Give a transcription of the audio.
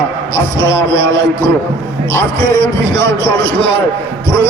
আসসালামু আলাইকুম। আজকের এই বিশাল জনসভায়।